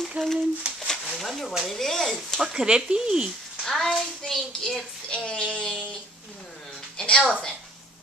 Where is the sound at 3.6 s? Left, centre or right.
Centre.